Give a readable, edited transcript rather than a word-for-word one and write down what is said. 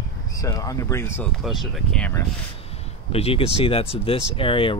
So I'm gonna bring this a little closer to the camera. But you can see that's this area.